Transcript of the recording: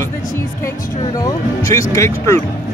The cheesecake strudel. Cheesecake strudel.